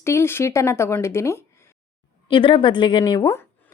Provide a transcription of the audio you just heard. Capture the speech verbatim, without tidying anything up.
Steel ಶೀಟನ್ನು ತಗೊಂಡಿದ್ದೀನಿ. ಇದರ ಬದಲಿಗೆ ನೀವು.